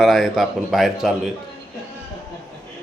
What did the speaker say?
आहेत, आपण बाहेर चाललोय.